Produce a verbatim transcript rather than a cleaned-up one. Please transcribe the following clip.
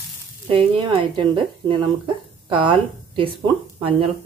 തേങ്ങയുമായിട്ടുണ്ട്. ഇനി നമുക്ക് കാൽ ടീസ്പൂൺ മഞ്ഞൾ.